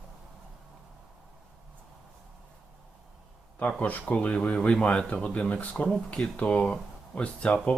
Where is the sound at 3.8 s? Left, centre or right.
Left.